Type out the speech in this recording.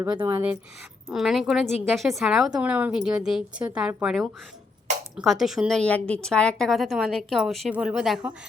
তোমাদের মানে কোনো জিজ্ঞাসা ছাড়াও তোমরা আমার ভিডিও দেখছো, তারপরেও কত সুন্দর রিয়াক্ট দিচ্ছ। আর একটা কথা তোমাদেরকে অবশ্যই বলবো, দেখো।